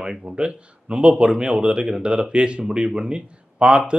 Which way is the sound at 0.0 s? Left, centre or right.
Centre.